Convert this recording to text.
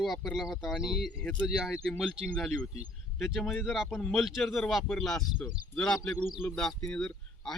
वापरला होता आणि ह्याचं जे आहे ते मल्चिंग झाली होती. त्याच्यामध्ये जर आपण मल्चर जर वापरलं असतं, जर आपल्याकडे उपलब्ध असताना जर.